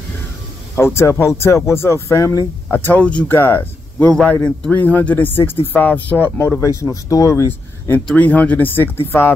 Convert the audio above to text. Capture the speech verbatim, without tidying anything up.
Hotep, Hotep, what's up, family? I told you guys, we're writing three hundred sixty-five short motivational stories in three hundred sixty-five.